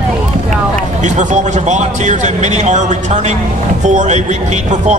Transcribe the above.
These performers are volunteers and many are returning for a repeat performance.